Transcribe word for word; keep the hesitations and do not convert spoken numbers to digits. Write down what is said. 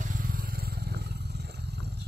(no speech)